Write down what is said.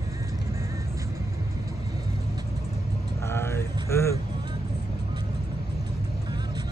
Hi.